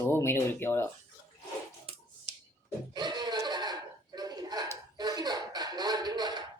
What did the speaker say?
မင်းတို့ပြောတော့။